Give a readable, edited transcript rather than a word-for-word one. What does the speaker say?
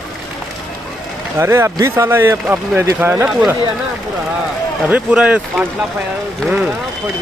अरे अब भी साला ये आपने दिखाया ना पूरा, ना पूरा, हाँ। अभी पूरा ये।